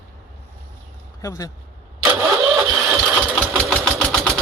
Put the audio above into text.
해보세요.